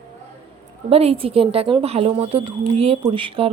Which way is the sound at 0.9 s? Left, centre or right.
Right.